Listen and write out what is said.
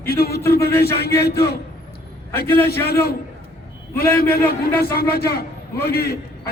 ಇದು ಉತ್ತರ ಪ್ರದೇಶ ಹಂಗೆ ಇತ್ತು. ಅಖಿಲೇಶ್ ಯಾದವ್, ಮುಲಾಯಂ ಯಾದವ್ ಗುಂಡಾ ಸಾಮ್ರಾಜ್ಯ ಹೋಗಿ.